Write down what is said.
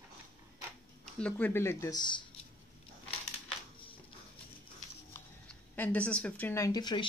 Look will be like this. And this is 1590 free.